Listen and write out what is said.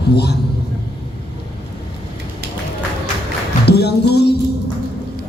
1। দুই আঙ্গুল।